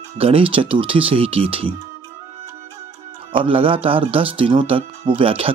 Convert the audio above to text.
गणेश चतुर्थी से ही की थी और लगातार 10 दिनों तक वो व्याख्या।